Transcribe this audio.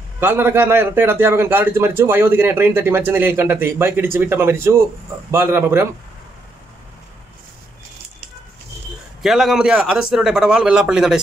കാൽനടക്കാരനായ retired അധ്യാപകൻ കാറിടിച്ച് മരിച്ചു. വയോധികനെ ട്രെയിൻ തട്ടി മരിച്ച നിലയിൽ കണ്ടെത്തി. ബൈക്കിടിച്ച് വീട്ടമ്മ മരിച്ചു. ബാലരാമപുരം. കേരള കൗമുദി അധസ്ഥിതരുടെ പടവാൾ വെള്ളാപ്പള്ളി നടേശൻ.